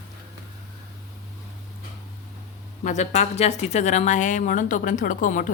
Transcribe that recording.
माझा पाक जास्तीचा गरम आहे म्हणून तोपर्यंत थोडं कोमट.